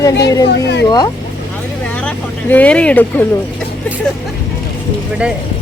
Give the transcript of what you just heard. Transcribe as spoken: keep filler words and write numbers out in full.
രണ്ടുപേരും എന്ത് ചെയ്യുക? വേറെ എടുക്കുന്നു ഇവിടെ.